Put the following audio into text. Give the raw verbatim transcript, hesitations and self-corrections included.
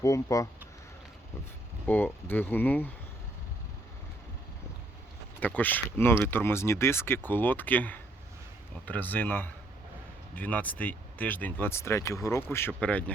Помпа по двигуну. Також нові тормозні диски, колодки. От резина дванадцятий тиждень двадцять третього року, що передня.